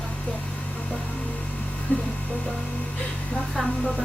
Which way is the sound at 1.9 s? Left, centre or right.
Left.